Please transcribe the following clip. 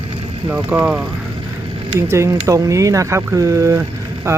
แล้วก็ จริงๆตรงนี้นะครับคือ